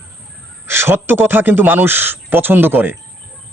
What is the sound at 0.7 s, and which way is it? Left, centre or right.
Speech, right.